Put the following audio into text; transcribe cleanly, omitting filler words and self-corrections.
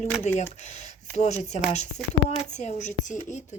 Люди, як зложиться ваша ситуація у житті, і тоді.